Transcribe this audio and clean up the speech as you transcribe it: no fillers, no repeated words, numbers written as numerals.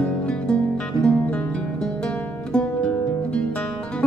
(no speech)